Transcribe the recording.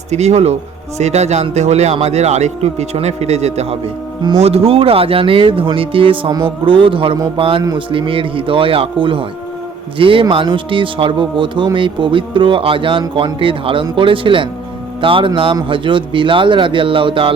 স্ত্রী হলো, সেটা জানতে হলে আমাদের আরেকটু পিছনে ফিরে যেতে হবে। মধুর আজানের ধ্বনিতে সমগ্র ধর্মপ্রাণ মুসলিমের হৃদয় আকুল হয়। যে মানুষটি সর্বপ্রথম এই পবিত্র আজান কণ্ঠে ধারণ করেছিলেন তার নাম হজরত বিলাল রাদিয়াল্লাহু।